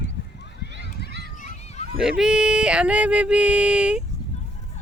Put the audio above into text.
Baby, Anaya baby.